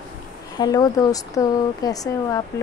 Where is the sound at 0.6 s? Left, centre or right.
Centre.